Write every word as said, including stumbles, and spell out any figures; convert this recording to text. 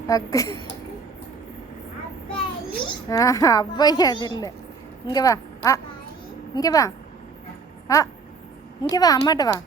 அக்கு. ஆ, அவ்வை அது இல்லை. இங்கே வா. ஆ, இங்கே வா. ஆ, இங்கே வா, அம்மாட்ட வா.